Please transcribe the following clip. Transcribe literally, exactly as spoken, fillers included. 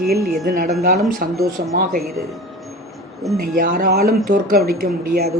எது நடந்தாலும் சந்தோஷமாக இரு. உன்னை யாராலும் தோற்கடிக்க முடியாது.